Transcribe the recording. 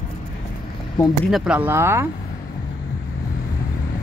Londrina pra lá.